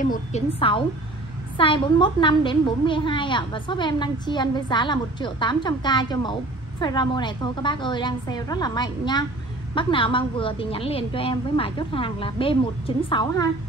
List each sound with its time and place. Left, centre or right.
0.0 s a woman's voice: centre